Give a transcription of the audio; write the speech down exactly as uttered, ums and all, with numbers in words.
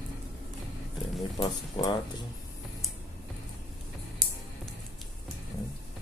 Terminei passo quatro.